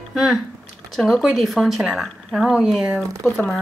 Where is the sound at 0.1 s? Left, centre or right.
Centre.